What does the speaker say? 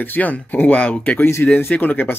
Wow, qué coincidencia con lo que pasó.